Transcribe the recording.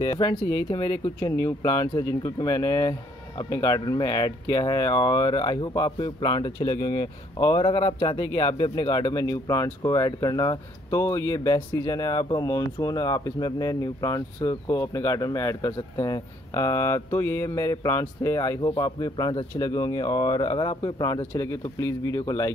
Friends, यही थे मेरे कुछ न्यू प्लांट्स हैं जिनको कि मैंने अपने गार्डन में ऐड किया है और I hope आपको ये प्लांट अच्छे लगे होंगे। और अगर आप चाहते हैं कि आप भी अपने गार्डन में न्यू प्लांट्स को ऐड करना तो ये बेस्ट सीज़न है। आप मानसून आप इसमें अपने न्यू प्लांट्स को अपने गार्डन में ऐड कर सकते हैं। तो ये मेरे प्लांट्स थे। I hope आपको ये प्लांट्स अच्छे लगे होंगे और अगर आपको ये प्लांट्स अच्छे लगे तो प्लीज़ वीडियो को लाइक।